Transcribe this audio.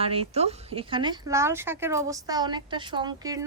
আর এই তো এখানে লাল শাকের অবস্থা অনেকটা সংকীর্ণ।